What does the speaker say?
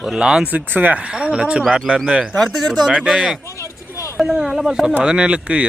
ஒரு லாங் சிக்ஸுங்க லட்சு பேட்ல இருந்து. பேட்டிங். 17க்கு.